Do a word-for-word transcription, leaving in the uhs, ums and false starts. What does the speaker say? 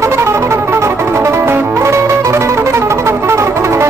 (no speech)